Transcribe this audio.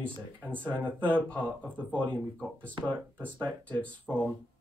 Music. And so in the third part of the volume, we've got perspectives from